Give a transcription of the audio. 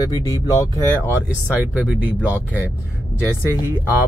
पे भी D block है और इस साइड पे भी डी ब्लॉक है। जैसे ही आप